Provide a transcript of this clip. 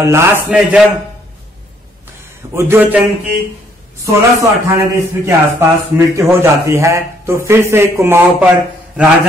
last में जब उदयचंद की 1698 ईस्वी के आसपास मृत्यु हो जाती है तो फिर से कुमाऊं पर राजा